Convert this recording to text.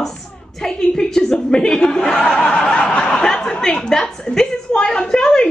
Taking pictures of me. That's the thing. This is why I'm telling.